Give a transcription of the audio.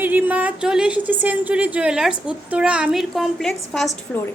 রিমা চলে এসেছি century jewellers, Uttara Amir complex, first ফ্লোরে।